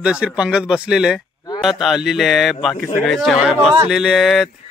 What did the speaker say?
पद्धतशीर पंगत बसलेले आहे, आलेले आहे, बाकी सगळे जेवाय बसलेले आहेत.